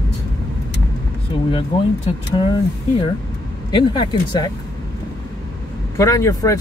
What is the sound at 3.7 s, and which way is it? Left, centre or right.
Speech, centre.